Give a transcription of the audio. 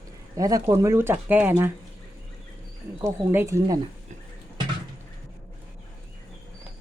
แล้วถ้าคนไม่รู้จักแก้นะ ก็คงได้ทิ้งกันอะ